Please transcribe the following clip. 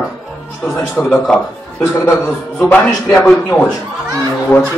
Что значит, когда как? То есть, когда зубами шкрябают, не очень. Не очень.